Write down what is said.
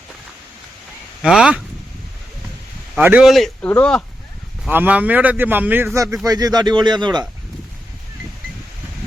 ആ അടിപൊളി. ഇവിടെ വാ. ആ മമ്മിയോടെ എത്തി. മമ്മി സർട്ടിഫൈ ചെയ്ത് അടിപൊളിയാന്ന് ഇവിടെ.